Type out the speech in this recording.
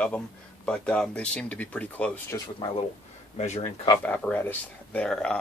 Of them, but they seem to be pretty close just with my little measuring cup apparatus there.